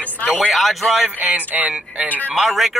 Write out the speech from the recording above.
The way I drive and my record.